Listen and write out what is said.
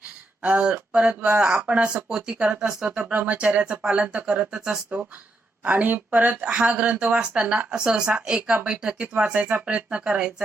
परत आपण असं पोथी करत असतो तर ब्रह्मचर्याचं पालन तर करतच असतो. आणि परत हा ग्रंथ वाचताना सहसा एका बैठकीत वाचायचा प्रयत्न करायचा.